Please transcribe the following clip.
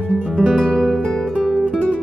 (no speech)